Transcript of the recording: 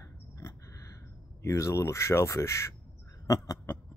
He was a little shellfish.